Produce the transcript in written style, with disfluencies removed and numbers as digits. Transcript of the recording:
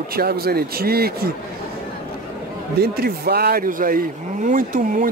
O Thiago Zanetic, dentre vários aí, muito, muito.